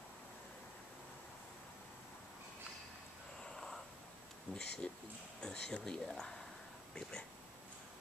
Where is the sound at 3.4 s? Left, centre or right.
Centre.